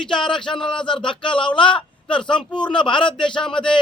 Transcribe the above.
आरक्षणाला जर धक्का लावला तर संपूर्ण भारत देशामध्ये.